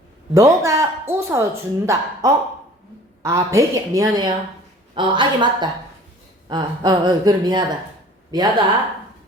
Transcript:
너가 웃어준다. 어? 아, 백이 미안해요. 어, 아기 맞다. 그래, 미안하다. 미안하다.